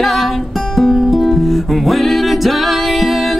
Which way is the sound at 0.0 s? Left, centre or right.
Centre.